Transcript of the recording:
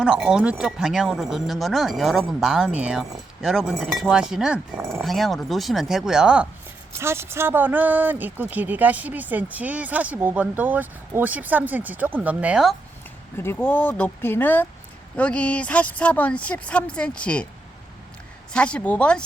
어느 쪽 방향으로 놓는 거는 여러분 마음이에요. 여러분들이 좋아하시는 그 방향으로 놓으시면 되고요. 44번은 입구 길이가 12cm, 45번도 53cm 조금 넘네요. 그리고 높이는 여기 44번 13cm, 45번.